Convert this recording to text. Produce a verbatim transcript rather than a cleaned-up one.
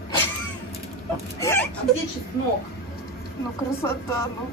А где чеснок? Ну, красота, ну.